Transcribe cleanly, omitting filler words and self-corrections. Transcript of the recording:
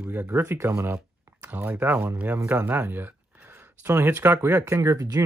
We got Griffey coming up. I like that one. We haven't gotten that yet. Sterling Hitchcock. We got Ken Griffey Jr.